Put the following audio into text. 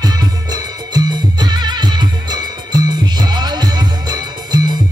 (no speech)